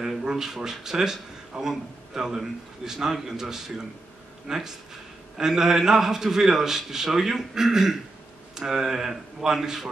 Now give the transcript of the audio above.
Rules for success. I won't tell them this now, you can just see them next. And now I have two videos to show you. One is for